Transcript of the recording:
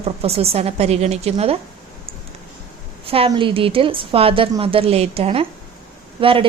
പ്രപ്പോസൽസാണ് പരിഗണിക്കുന്നത്. Family details: father, mother ലേറ്റാണ്. വേറെ.